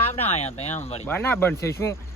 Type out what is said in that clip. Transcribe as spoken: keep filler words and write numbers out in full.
આપણે આયા હતા એમ વળી. બરાબર છે શું?